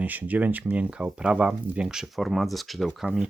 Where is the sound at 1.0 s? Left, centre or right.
Right.